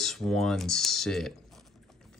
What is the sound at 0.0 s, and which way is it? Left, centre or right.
Speech, centre.